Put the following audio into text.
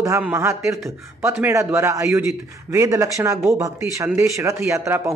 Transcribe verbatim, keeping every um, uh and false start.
धाम महातीर्थ पथमेड़ा द्वारा आयोजित वेद लक्षणा गो भक्ति संदेश रथ यात्रा।